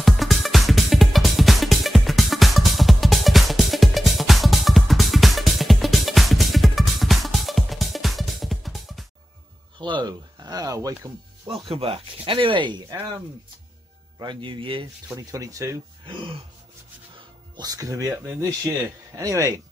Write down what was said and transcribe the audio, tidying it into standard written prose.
Hello, welcome back. Anyway, brand new year, 2022. What's going to be happening this year? Anyway,